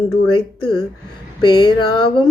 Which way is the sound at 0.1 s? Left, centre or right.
Centre.